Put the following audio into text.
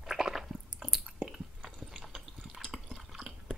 (no speech)